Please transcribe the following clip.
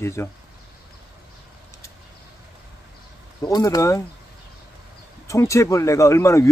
되죠. 오늘은 총채벌레가 얼마나